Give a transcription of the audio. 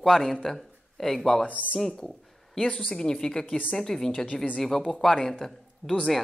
40 é igual a 5. Isso significa que 120 é divisível por 40, 200.